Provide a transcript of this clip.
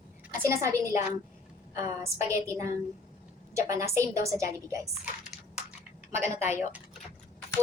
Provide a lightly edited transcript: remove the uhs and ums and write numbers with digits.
Ang sinasabi nilang spaghetti ng Japan na same daw sa Jollibee, guys. Mag-ano tayo?